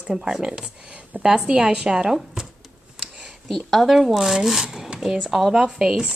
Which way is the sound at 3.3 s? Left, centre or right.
Centre.